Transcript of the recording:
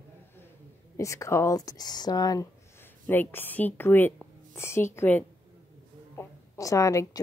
It's called Sonic Secret Sonic.